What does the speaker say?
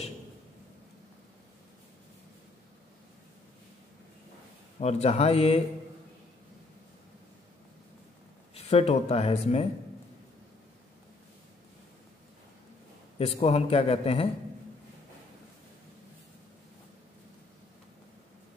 और जहां ये फिट होता है इसमें, इसको हम क्या कहते हैं?